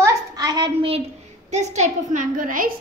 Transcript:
First, I had made this type of mango rice.